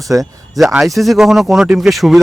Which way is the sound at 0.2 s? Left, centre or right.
Centre.